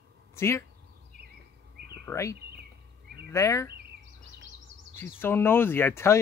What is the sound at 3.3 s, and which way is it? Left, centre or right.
Speech, centre.